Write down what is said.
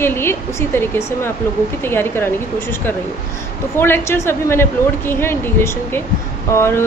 लिए उसी तरीके से मैं आप लोगों की तैयारी कराने की कोशिश कर रही हूँ। तो 4 लेक्चर्स अभी मैंने अपलोड किए हैं इंटीग्रेशन के, और।